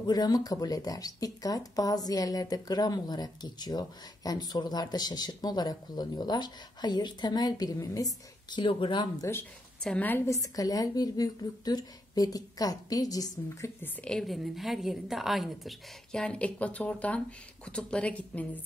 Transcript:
Kilogramı kabul eder. Dikkat, bazı yerlerde gram olarak geçiyor. Yani sorularda şaşırtma olarak kullanıyorlar. Hayır, temel birimimiz kilogramdır. Temel ve skaler bir büyüklüktür ve dikkat, bir cismin kütlesi evrenin her yerinde aynıdır. Yani ekvatordan kutuplara gitmeniz.